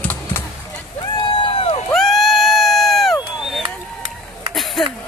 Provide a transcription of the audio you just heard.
Woo!